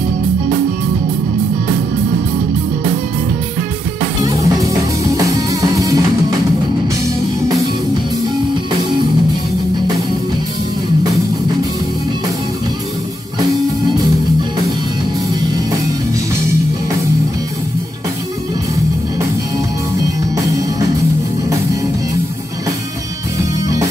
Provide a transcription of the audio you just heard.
(no speech)